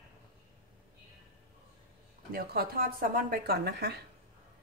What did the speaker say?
เดี๋ยวขอทอดแซลมอนไปก่อนนะคะ